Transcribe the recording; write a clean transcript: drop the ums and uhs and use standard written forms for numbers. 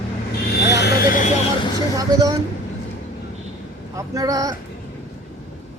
তাই আপনাদের কাছে আমার বিশেষ আবেদন, আপনারা।